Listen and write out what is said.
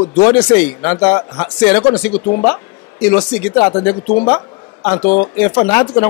Dor di esei nan ta sera konosí ku Tumba i lo sigui trata den ku Tumba, anto e fanátikonan.